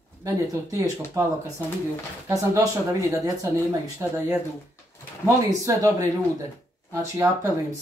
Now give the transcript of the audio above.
Meni je to teško palo kad sam vidio, kad sam došao da vidim da djeca nemaju šta da jedu. Molim sve dobre ljude, znači apelujem.